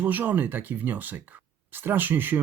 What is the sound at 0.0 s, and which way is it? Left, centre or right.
Speech, right.